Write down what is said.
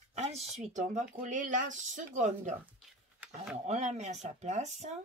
Ensuite, on va coller la seconde. Alors, on la met à sa place.